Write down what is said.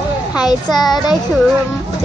ให้เธอได้คุ้ม